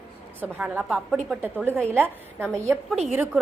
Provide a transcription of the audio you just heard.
சுப்ஹானல்லாஹ். அப்ப அப்படிப்பட்ட தொழுகையில நம்ம எப்படி இருக்கிறோம்?